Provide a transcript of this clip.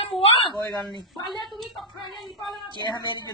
बुआ। कोई गल्ल नहीं। साले तुगी कक्खां नहीं पालना। चेह मेरी।